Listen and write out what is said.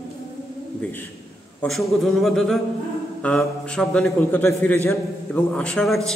বেশ, অসংখ্য ধন্যবাদ দাদা। সাবধানে কলকাতায় ফিরে যান এবং আশা রাখছি।